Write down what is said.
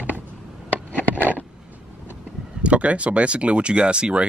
Okay, so basically what you guys see right